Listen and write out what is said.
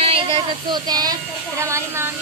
इधर सब सोते हैं। फिर हमारी मामी।